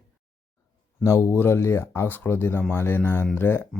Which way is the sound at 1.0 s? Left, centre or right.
Left.